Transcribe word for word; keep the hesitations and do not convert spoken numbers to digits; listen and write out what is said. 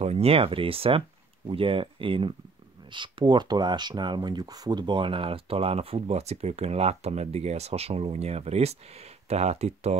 A nyelv része, ugye én sportolásnál, mondjuk futballnál, talán a futballcipőkön láttam eddig ehhez hasonló nyelvrészt, tehát itt a